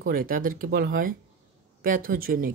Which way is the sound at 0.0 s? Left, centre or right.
Right.